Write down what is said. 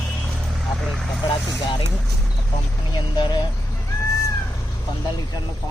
આપણે કપડાથી ગાળી પંપની અંદર 15 લીટરનું.